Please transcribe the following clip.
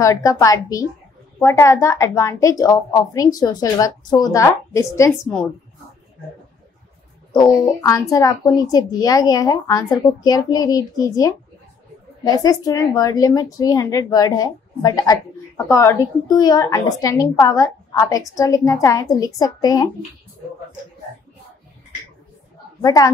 Third का part B, what are the advantage of offering social work through the distance mode. तो answer आपको नीचे दिया गया है, आंसर को केयरफुली रीड कीजिए। वैसे student word limit 300 word है, but according to your understanding power आप एक्स्ट्रा लिखना चाहें तो लिख सकते हैं, बट।